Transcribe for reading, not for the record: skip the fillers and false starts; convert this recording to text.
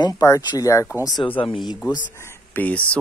Compartilhar com seus amigos, pessoal.